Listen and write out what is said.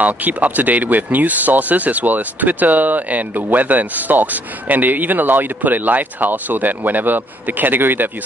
Keep up to date with news sources as well as Twitter and the weather and stocks. And they even allow you to put a live tile so that whenever the category that you